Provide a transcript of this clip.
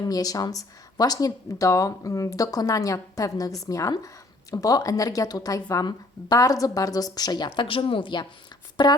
Miesiąc właśnie do dokonania pewnych zmian, bo energia tutaj Wam bardzo, bardzo sprzyja. Także mówię, w pracy.